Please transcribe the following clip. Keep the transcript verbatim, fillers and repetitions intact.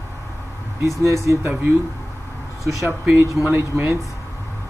business interview, social page management.